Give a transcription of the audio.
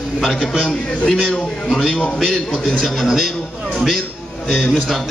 Para que puedan, primero, como le digo, ver el potencial ganadero, ver nuestra.